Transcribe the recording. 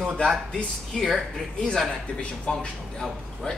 Know that this here, there is an activation function on the output, right?